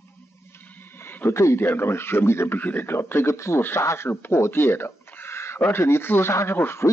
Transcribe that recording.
所以这一点，咱们学密的必须得知道，这个自杀是破戒的，而且你自杀之后，谁？